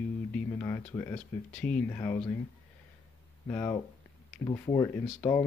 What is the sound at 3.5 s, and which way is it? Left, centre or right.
Speech, centre.